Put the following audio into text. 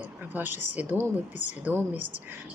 Ваше свідоме, підсвідомість.